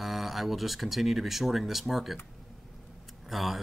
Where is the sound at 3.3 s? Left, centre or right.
Centre.